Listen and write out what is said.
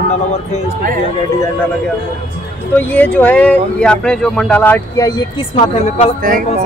Mandala work है, इसमें किया गया, डिजाइन डाला गया। तो ये जो है, ये आपने जो मंडाला आर्ट किया, ये किस माध्यम में, कल कौन?